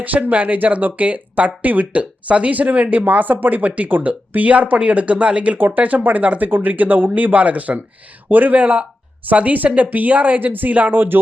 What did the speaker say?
Election manager എന്നൊക്കെ തട്ടിവിട്ട് സതീശന് വേണ്ടി മാസപ്പടി പറ്റിക്കൊണ്ട് PR പണിയെടുക്കുന്ന അല്ലെങ്കിൽ കൊട്ടേഷൻ പണി നടത്തിക്കൊണ്ടിരിക്കുന്ന ഉണ്ണി ബാലകൃഷ്ണൻ ഒരു വേള സതീശന്റെ PR ഏജൻസിയിലാണോ?